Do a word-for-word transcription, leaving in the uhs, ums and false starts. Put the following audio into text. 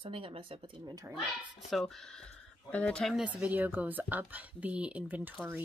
Something got messed up with the inventory notes. So by the time this video goes up, the inventory